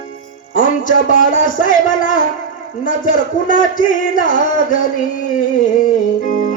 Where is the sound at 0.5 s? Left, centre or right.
Left.